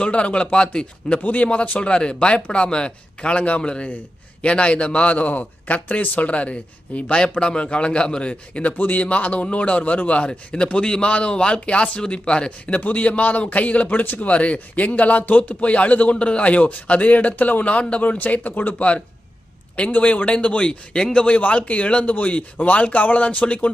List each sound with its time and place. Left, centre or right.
0.0 s speech: left
1.2 s speech: left
14.3 s speech: left
19.7 s speech: left